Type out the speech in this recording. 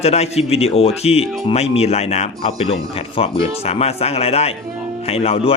จะได้คลิปวิดีโอที่ไม่มีลายน้ำเอาไปลงแพลตฟอร์มอื่น สามารถสร้างรายได้ให้เราด้วย